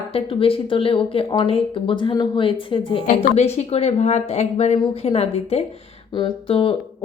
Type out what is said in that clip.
একটু বেশি তোলে, ওকে অনেক বোঝানো হয়েছে যে এত বেশি করে ভাত একবারে মুখে না দিতে। তো।